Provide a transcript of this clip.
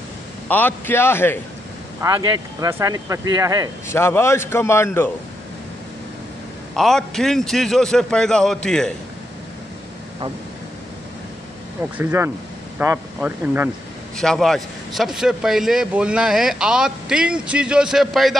आग क्या है? आग एक रासायनिक प्रक्रिया है। शाबाश कमांडो। आग किन चीजों से पैदा होती है? अब ऑक्सीजन, ताप और ईंधन। शाबाश। सबसे पहले बोलना है, आग तीन चीजों से पैदा।